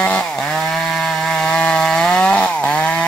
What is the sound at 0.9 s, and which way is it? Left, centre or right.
Chainsaw, centre.